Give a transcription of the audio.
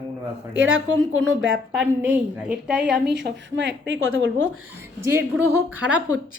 এরকম কোনো ব্যাপার নেই। এটাই আমি সবসময় একটাই কথা বলবো, যে গ্রহ খারাপ হচ্ছে।